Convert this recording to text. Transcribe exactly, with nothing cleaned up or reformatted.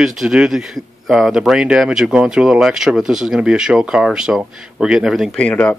To do the, uh, the brain damage of going through a little extra, but this is gonna be a show car, so we're getting everything painted up.